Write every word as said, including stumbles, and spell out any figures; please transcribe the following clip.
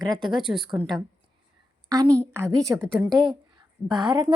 జాగ్రత్తగా చూసుకుంటాం అని అభి చెబుతుంటే భారంగా.